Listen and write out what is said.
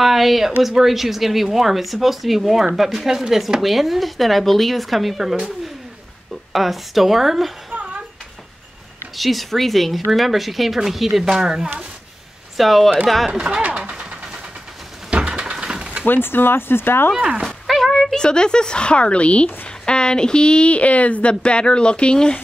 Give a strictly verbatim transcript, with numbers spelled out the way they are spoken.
I was worried she was gonna be warm. It's supposed to be warm, but because of this wind that I believe is coming from a, a storm, she's freezing. Remember, she came from a heated barn. So that... Winston lost his bell? Yeah. Hi, Harvey. So this is Harley, and he is the better looking.